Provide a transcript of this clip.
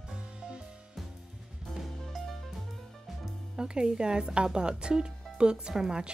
Okay, you guys, I bought two books from my